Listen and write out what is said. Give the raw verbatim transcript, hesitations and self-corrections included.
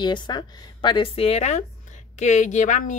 Pieza pareciera que lleva